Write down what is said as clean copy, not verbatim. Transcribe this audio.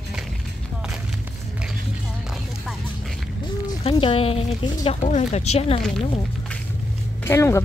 Khán chơi tiếng cho cố lại cho chết nào này nó. Cái luôn.